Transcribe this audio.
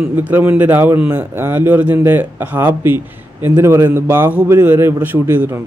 വിക്രമിന്റെ രാവണന്, അല്ലു അർജുന്റെ ഹാപ്പി, എന്തിനു പറയുന്നു ബാഹുബലി വരെ ഇവിടെ ഷൂട്ട് ചെയ്തിട്ടുണ്ട്.